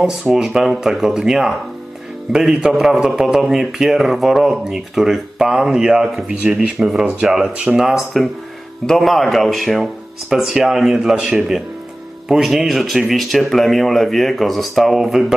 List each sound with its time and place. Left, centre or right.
0.0 s a man's voice: centre
7.5 s speech: centre
7.8 s a man's voice: centre